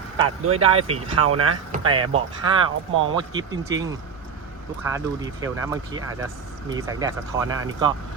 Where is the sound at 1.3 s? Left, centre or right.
Right.